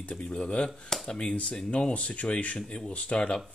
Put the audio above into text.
That means in normal situation it will start up.